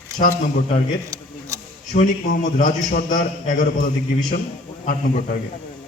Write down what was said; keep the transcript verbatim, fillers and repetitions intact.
সাত নম্বর টার্গেট। সৈনিক মোহাম্মদ রাজু সর্দার, এগারো পদাতিক ডিভিশন, আট নম্বর টার্গেট।